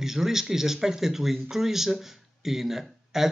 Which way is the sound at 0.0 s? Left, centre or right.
Centre.